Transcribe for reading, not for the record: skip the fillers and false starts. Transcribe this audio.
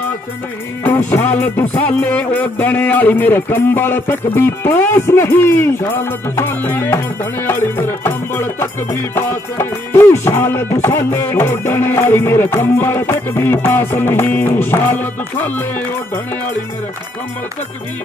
नहीं। तू शाल दुसाले ओढ़ने वाली मेरे कंबल तक भी पास नहीं। शाल दुसाले ओढ़ने वाली मेरे कंबल तक भी पास नहीं। तू शाल दुसाले ओढ़ने वाली मेरे कंबल तक भी पास नहीं। शाल दुसाले ओढ़ने वाली मेरे कंबल तक भी।